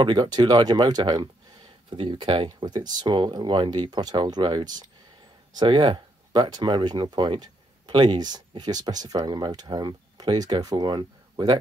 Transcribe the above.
Probably got too large a motorhome for the UK with its small and windy potholed roads. So yeah, back to my original point. Please, if you're specifying a motorhome, please go for one with